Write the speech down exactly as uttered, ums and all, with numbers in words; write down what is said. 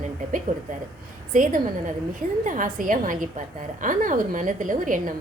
போய் கொடுத்தாரு. சேத மன்னன் அது மிகுந்த ஆசையாக வாங்கி பார்த்தாரு. ஆனால் அவர் மனதில் ஒரு எண்ணம்.